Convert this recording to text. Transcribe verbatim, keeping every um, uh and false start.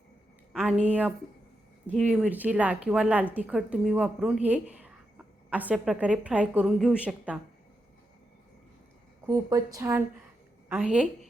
आणि हिरवी मिरची ला किंवा लाल तिखट तुम्ही वापरून हे अशा प्रकारे फ्राय करून घेऊ शकता. खूपच छान आहे.